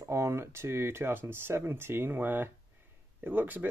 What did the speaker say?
On to 2017, where it looks a bit